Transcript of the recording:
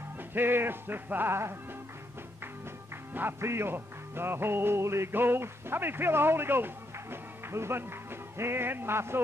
Testify. I feel the Holy Ghost. How many feel the Holy Ghost moving in my soul?